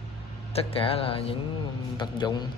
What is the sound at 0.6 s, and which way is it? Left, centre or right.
A man's voice, centre.